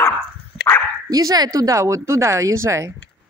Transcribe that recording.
Езжай туда, вот туда езжай.